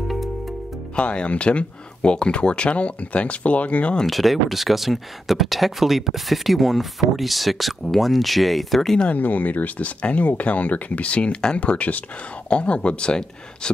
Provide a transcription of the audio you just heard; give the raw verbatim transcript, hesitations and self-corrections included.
Hi, I'm Tim. Welcome to our channel, and thanks for logging on. Today we're discussing the Patek Philippe fifty-one forty-six one J, thirty-nine millimeters. This annual calendar can be seen and purchased on our website.